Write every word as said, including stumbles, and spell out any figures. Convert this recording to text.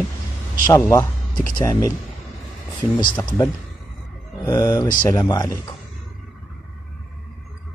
إن شاء الله تكتمل في المستقبل. والسلام عليكم.